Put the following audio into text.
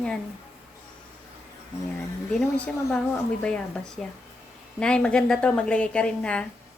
Yan. Ayan. Hindi naman siya mabaho. Amoy bayabas siya. Nay, maganda to. Maglagay ka rin ha.